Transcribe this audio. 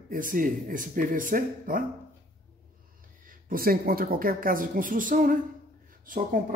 Esse PVC, tá? Você encontra em qualquer casa de construção, né? Só comprar.